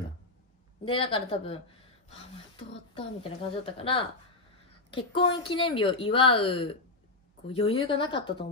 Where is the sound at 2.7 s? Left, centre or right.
Centre.